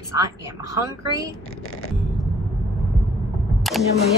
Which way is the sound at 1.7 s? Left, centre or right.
Left.